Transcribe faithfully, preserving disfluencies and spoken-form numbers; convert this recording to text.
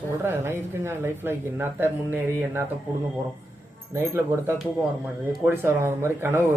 சொல்கிறேன், அதெல்லாம் இருக்குங்க லைஃப்பில். என்னத்த முன்னேறி என்னத்த பிடுங்க போகிறோம். நைட்டில் படுத்தா தூக்கம் வர மாட்டேங்குது. கோடீஸ்வரன் ஆகிற மாதிரி கனவு.